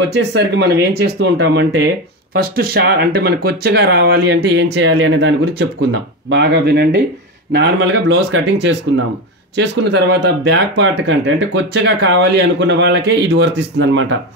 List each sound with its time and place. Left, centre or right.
0.0 s speech: right